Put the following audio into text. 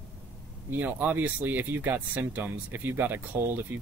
You know, obviously, if you've got symptoms, if you've got a cold, if you've